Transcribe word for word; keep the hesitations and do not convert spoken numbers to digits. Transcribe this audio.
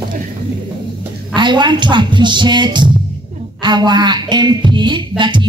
I want to appreciate our M P that.